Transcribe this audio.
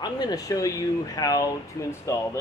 I'm going to show you how to install